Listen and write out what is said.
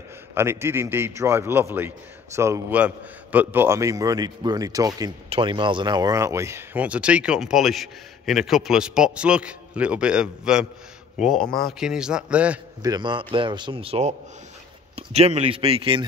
And it did indeed drive lovely. So, but I mean, we're only talking 20 miles an hour, aren't we? Wants a T-cut and polish in a couple of spots. Look, a little bit of watermarking, is that there? A bit of mark there of some sort. Generally speaking,